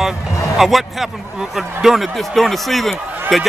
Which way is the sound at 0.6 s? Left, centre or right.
Centre.